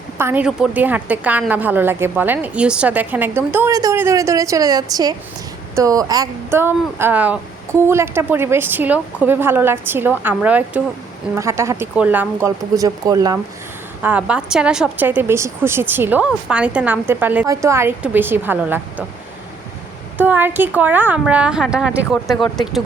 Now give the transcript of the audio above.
পানির উপর দিয়ে হাঁটতে কার না ভালো লাগে বলেন? ইউসরা দেখেন একদম দৌড়ে দৌড়ে দৌড়ে দৌড়ে চলে যাচ্ছে। তো একদম কুল একটা পরিবেশ ছিল, খুবই ভালো লাগছিল। আমরাও একটু হাঁটাহাঁটি করলাম, গল্পগুজব করলাম। বাচ্চারা সবচাইতে বেশি খুশি ছিল, পানিতে নামতে পারলে হয়তো আর একটু বেশি ভালো লাগতো। তো আর কি করা, আমরা হাঁটাহাঁটি করতে করতে একটু।